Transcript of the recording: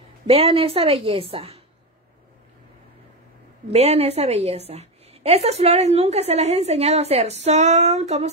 Vean esa belleza. Vean esa belleza. Estas flores nunca se las he enseñado a hacer. Son, ¿cómo